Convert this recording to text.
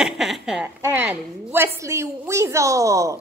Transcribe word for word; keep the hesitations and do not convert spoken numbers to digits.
And Wesley Weasel.